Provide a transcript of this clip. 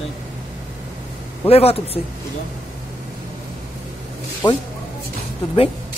Vou levar tudo pra você. Oi? Tudo bem?